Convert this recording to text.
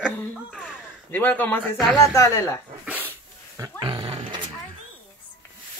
Li pral kòmanse sa la talè la.